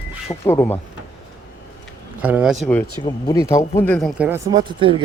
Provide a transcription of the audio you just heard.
속도로만 가능하시고요. 지금 문이 다 오픈된 상태라 스마트.